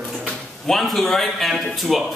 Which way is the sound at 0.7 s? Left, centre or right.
Centre.